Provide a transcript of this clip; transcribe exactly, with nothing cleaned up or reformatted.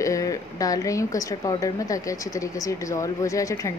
डाल रही हूँ कस्टर्ड पाउडर में ताकि अच्छे तरीके से डिज़ोल्व हो जाए। अच्छा ठंडा।